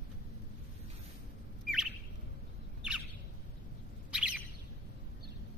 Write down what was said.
(no speech)